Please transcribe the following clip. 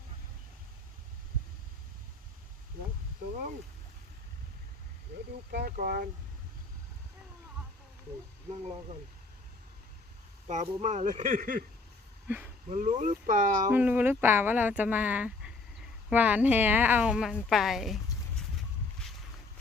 นะตกลง เดี๋ยวดูปลาก่อน นั่งรอก่อน ปลาโบมาเลย มันรู้หรือเปล่า มันรู้หรือเปล่าว่าเราจะมา หวานแหเอามันไป